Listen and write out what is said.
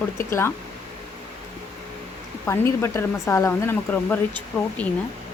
கொடுத்துக்கலாம். பன்னீர் பட்டர் மசாலா வந்து நமக்கு ரொம்ப ரிச் ப்ரோட்டீனு.